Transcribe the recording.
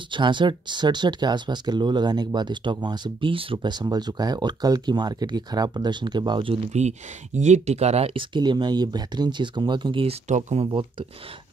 66-67 के आसपास के लो लगाने के बाद स्टॉक वहां से 20 रुपये संभल चुका है और कल की मार्केट की खराब प्रदर्शन के बावजूद भी ये टिका रहा। इसके लिए मैं ये बेहतरीन चीज़ कहूँगा, क्योंकि इस स्टॉक को मैं बहुत